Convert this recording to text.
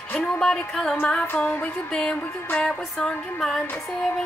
Ain't nobody calling my phone. Where you been? Where you at? What's on your mind? Is it ever